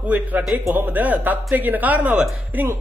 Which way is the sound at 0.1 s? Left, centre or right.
Right.